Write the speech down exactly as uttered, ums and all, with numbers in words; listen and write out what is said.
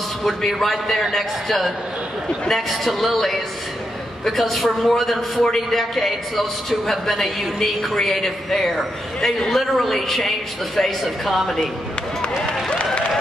Would be right there next to, next to Lily's, because for more than forty decades, those two have been a unique creative pair. They literally changed the face of comedy.